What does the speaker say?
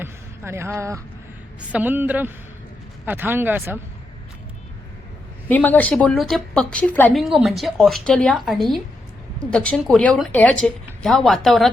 आणि हा समुद्र अथांग असा. मी मगाशी बोललो ते पक्षी फ्लॅमिंगो म्हणजे ऑस्ट्रेलिया आणि दक्षिण कोरियावरून यायचे ह्या वातावरणात.